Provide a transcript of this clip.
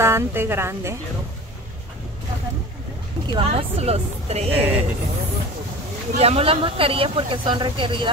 Bastante grande. Aquí vamos los tres. Llevamos las mascarillas porque son requeridas.